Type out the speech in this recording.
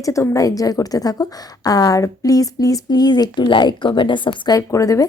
তোমরা এনজয় করতে থাকো। আর please please please একটু লাইক, কমেন্ট আর সাবস্ক্রাইব করে দেবে।